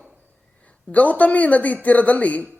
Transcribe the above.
ಗೌತಮಿ ನದಿ ತೀರದಲ್ಲಿ.